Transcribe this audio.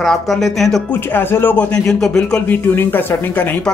ख़राब कर लेते हैं। तो कुछ ऐसे लोग होते हैं जिनको बिल्कुल भी ट्यूनिंग का सेटिंग का नहीं पता।